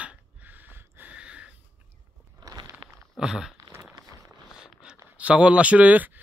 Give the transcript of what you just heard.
Aha. Sağollaşırıq.